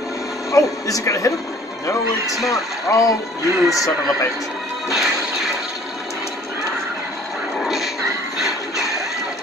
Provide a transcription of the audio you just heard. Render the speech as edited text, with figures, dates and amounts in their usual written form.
Oh, is it gonna hit him? No, it's not. Oh, you son of a bitch.